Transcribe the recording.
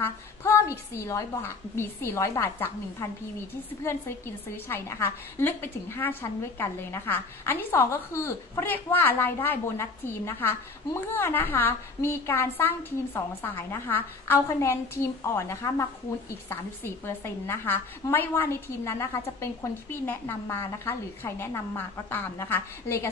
เพิ่มอีก 400 บาทบี400 บาทจาก 1,000 PV ที่เพื่อนซื้อกินซื้อใช้นะคะ ลึกไปถึง 5 ชั้นด้วยกันเลยนะคะ อันที่ 2 ก็คือเขาเรียกว่ารายได้โบนัสทีมนะคะ เมื่อนะคะมีการสร้างทีม 2 สายนะคะ เอาคะแนนทีมอ่อนนะคะ มาคูณอีก 34%นะคะ ไม่ว่าในทีมนั้นนะคะ จะเป็นคนที่พี่แนะนำมานะคะ หรือใครแนะนำมาก็ตามนะคะเลก